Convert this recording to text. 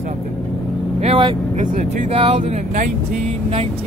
Something. Anyway, this is a 2019.